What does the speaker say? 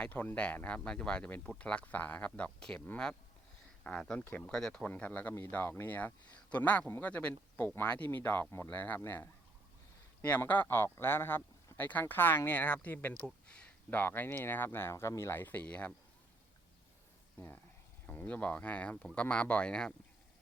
ทนแดดนะครับไม่ว่าจะเป็นพุทธรักษาครับ ดอกเข็มครับ ต้นเข็มก็จะทนครับ แล้วก็มีดอกนี่ครับส่วนมากผมก็จะเป็นปลูกไม้ที่มีดอกหมดเลยนะครับ เนี่ยมันก็ออกแล้วนะครับ ไอ้ข้างๆเนี่ยนะครับ ที่เป็นพุดอกไอ้นี่นะครับเนี่ยมันก็มีหลายสีครับ เนี่ยผมจะบอกให้ครับ ผมก็มาบ่อยนะครับ